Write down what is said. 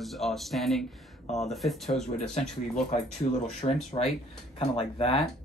Standing, the fifth toes would essentially look like two little shrimps, right? Kind of like that.